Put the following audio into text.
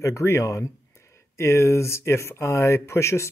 Agree on is if I push a